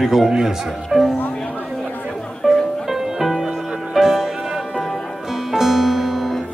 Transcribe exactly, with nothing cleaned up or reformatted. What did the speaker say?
Gånger så.